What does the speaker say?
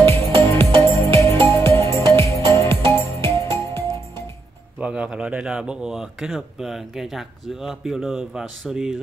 Vâng, phải nói đây là bộ kết hợp nghe nhạc giữa Pioneer và Sony.